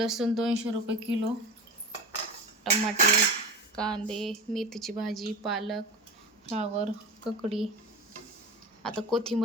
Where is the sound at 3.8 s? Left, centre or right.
Centre.